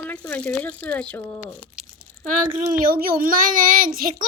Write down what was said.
말씀을 들으셨어야죠. 아, 그럼 여기 엄마는 제 거.